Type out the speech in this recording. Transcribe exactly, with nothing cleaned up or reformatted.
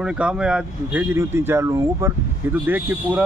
उन्होंने कहा मैं आज भेज रही हूँ तीन चार लोगों को, पर ये तो देख के पूरा।